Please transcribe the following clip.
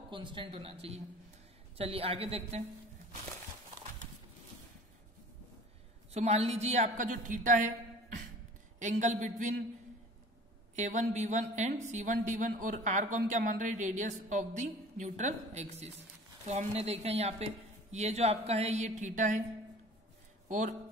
Constant होना चाहिए। चलिए आगे देखते हैं। सो मान लीजिए आपका जो थीटा है angle between A1 B1 and C1 D1, और आर को हम क्या मान रहे हैं, radius of the neutral axis. तो हमने देखा यहाँ पे ये जो आपका है ये थीटा है और